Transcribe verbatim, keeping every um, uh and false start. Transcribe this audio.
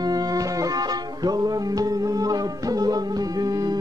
Kalan neyime pullandı.